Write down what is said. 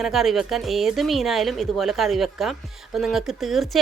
കറി വെക്കാൻ. ഏത് മീനായാലും ഇതുപോലെ കറി വെക്കാം. അപ്പോൾ നിങ്ങൾക്ക് തീർച്ചയായും.